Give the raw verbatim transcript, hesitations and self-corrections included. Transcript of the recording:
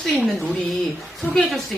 수 있는 놀이 소개해 줄 수.